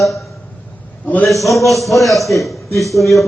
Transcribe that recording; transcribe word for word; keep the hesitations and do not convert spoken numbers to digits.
আমাদের সর্বস্তরে আজকে ত্রিস্তরীয়।